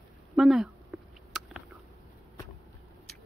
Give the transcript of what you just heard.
많아요.